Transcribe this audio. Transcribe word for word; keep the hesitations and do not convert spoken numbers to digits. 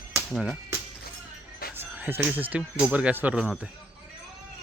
बघा, हे सगळी सिस्टीम गोबर गॅसवर रन होते.